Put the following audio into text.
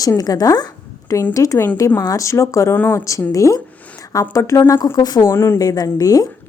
వచ్చింది కదా, 2020 మార్చ్లో కరోనా వచ్చింది. అప్పట్లో నాకు ఒక ఫోన్ ఉండేదండి.